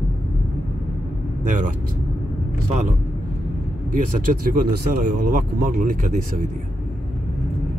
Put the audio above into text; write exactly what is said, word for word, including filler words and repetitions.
Nevjerojatno. Stvarno, bio sam četiri godine u Sarajevu, ali ovakvu maglu nikad nisam vidio.